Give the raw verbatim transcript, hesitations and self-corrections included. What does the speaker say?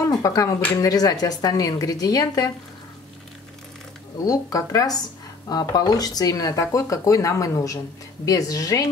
Пока мы будем нарезать остальные ингредиенты, лук как раз получится именно такой, какой нам и нужен. Без жжения.